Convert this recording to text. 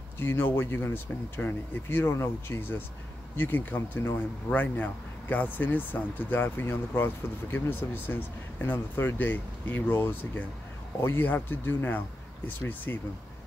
Do you know where you're going to spend eternity? If you don't know Jesus, you can come to know him right now. God sent his son to die for you on the cross for the forgiveness of your sins, and on the third day, he rose again. All you have to do now is receive him.